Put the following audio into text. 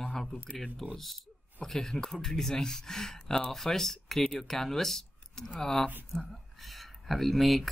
How to create those. Okay, go to design. First create your canvas. I will make